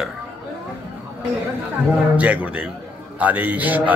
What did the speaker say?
जय गुरुदेव। आदेश।